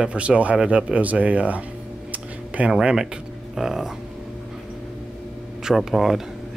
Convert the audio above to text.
Up for sale had it up as a panoramic tripod.